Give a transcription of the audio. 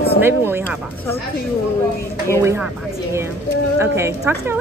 Maybe when we hotbox. Talk to you when we hotbox, yeah. Okay, talk to y'all.